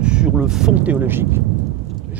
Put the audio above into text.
Sur le fond théologique.